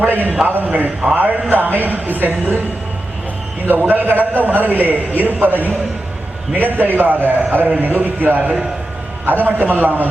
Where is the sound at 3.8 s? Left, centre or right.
Right.